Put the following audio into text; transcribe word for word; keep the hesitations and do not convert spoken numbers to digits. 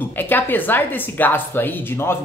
É que apesar desse gasto aí de nove